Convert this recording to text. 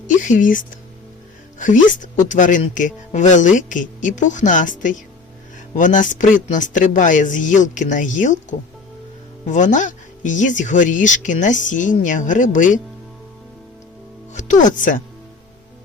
І хвіст. Хвіст у тваринки великий і пухнастий. Вона спритно стрибає з гілки на гілку. Вона їсть горішки, насіння, гриби. Хто це?